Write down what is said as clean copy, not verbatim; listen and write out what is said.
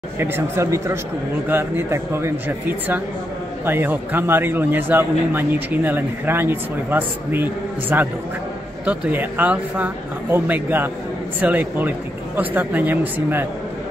Keby som chcel byť trošku vulgárny, tak poviem, že Fica a jeho kamarilu nezaujíma nič iné, len chrániť svoj vlastný zadok. Toto je alfa a omega celej politiky. Ostatné nemusíme.